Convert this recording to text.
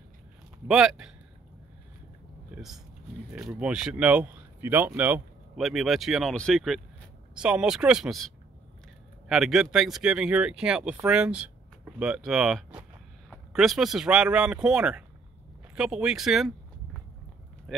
But as everyone should know, if you don't know, let me let you in on a secret. It's almost Christmas. Had a good Thanksgiving here at camp with friends, but Christmas is right around the corner. A couple weeks in.